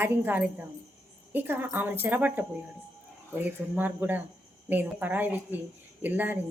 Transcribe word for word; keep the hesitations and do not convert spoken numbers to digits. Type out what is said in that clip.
కార్యం కానిద్దాము. ఇక ఆమెను చెరబట్టబోయాడు. ఒరే దుర్మార్గుడా, నేను పరాయి వ్యక్తి ఇల్లాలిని.